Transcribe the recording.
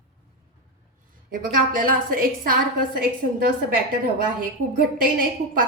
हे बघा, आपल्याला असं एक सारखं असं एक संध असं बॅटर हवं आहे. खूप घट्टही नाही, खूप.